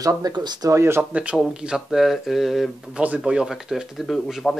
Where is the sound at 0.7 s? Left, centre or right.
Right.